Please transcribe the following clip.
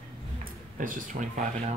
It's just 25 an hour.